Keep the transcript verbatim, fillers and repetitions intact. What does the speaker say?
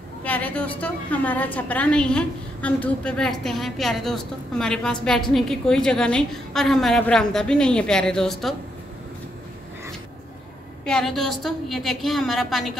प्यारे दोस्तों, हमारा छपरा नहीं है, हम धूप पे बैठते हैं। प्यारे दोस्तों, हमारे पास बैठने की कोई जगह नहीं और हमारा बरामदा भी नहीं है। प्यारे दोस्तों प्यारे दोस्तों ये देखें हमारा पानी का।